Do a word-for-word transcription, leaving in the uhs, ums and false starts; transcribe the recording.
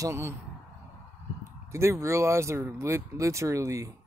Something? Do they realize they're lit- literally